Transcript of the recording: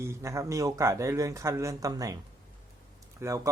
นะครับ มีโอกาสได้เลื่อนขั้นเลื่อนตำแหน่ง แล้วก็